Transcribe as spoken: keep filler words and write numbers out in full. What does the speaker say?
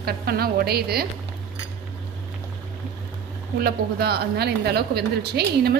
Cut பண்ணால் உடையுது, உள்ளே போகுதா, அதனால இந்த அளவுக்கு வெந்துருச்சு. இனிமேல்.